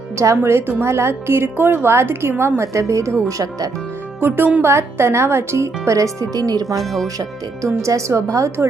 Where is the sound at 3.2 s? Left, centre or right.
Right.